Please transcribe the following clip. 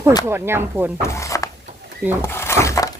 โอ้ย สอนยามฝน ปี